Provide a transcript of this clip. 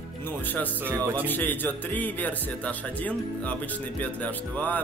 Ну, сейчас вообще идет три версии, это H1, обычные петли H2,